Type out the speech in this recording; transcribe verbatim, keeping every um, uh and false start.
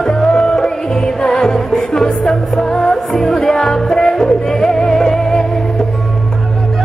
De olvidar no es tan fácil de aprender.